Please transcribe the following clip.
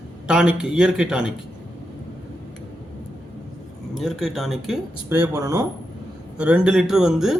Tonic, இயற்கை tonic spray பண்ணணும். 2 litre வந்து.